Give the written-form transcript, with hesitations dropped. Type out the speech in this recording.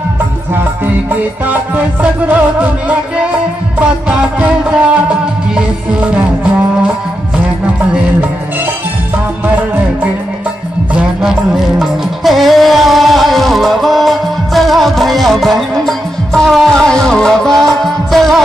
जाते गीताते सगरो दुनिया के बताते जा, यीशु राजा जन्म ले ले हमर लगे जन्म ले ले। हे आयो बाबा चला भैया बहन, आयो बाबा चला।